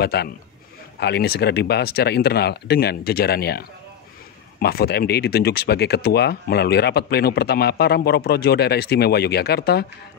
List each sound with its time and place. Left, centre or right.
0.0 s a man's voice: left